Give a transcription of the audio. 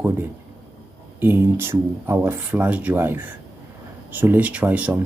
Recorded into our flash drive. So let's try something.